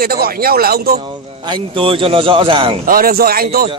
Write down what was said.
Người ta gọi nhau là ông tôi. Anh tôi cho nó rõ ràng. Được rồi, anh tôi.